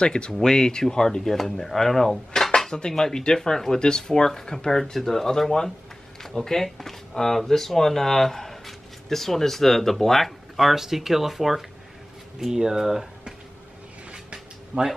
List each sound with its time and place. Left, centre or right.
0.0 s speech: left
1.6 s cutlery: centre
2.9 s speech: centre
14.1 s a sound: centre